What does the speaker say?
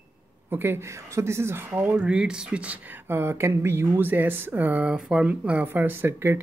Okay, so this is how reed switch can be used as for circuit.